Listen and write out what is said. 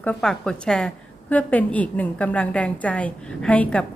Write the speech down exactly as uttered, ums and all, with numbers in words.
ก็ฝากกดแชร์ เพื่อเป็นอีกหนึ่งกำลังแรงใจให้กับ